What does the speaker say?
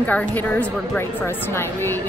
Our hitters were great for us tonight. We